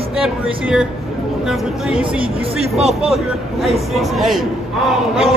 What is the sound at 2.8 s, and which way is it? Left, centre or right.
Speech, right.